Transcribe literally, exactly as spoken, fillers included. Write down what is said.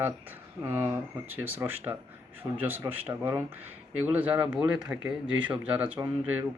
হচ্ছে স্রষ্টা, সূর্য স্রষ্টা। বরং এগুলো যারা বলে থাকে, যেসব যারা চন্দ্রের।